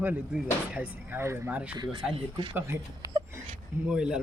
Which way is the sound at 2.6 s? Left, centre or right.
Right.